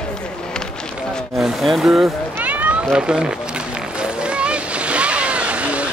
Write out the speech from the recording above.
And Andrew dropping.